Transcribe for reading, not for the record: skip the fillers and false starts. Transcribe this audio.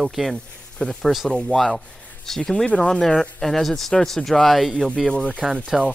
In for the first little while. So you can leave it on there, and as it starts to dry, you'll be able to kind of tell.